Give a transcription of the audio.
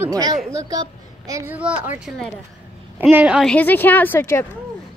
Account, look up Angela Archuleta. And then on his account, search up.